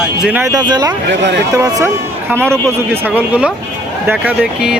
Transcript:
ঝিনাইদহ জেলা। দেখতে পাচ্ছেন খামার উপযোগী ছাগলগুলো দেখা দেখি।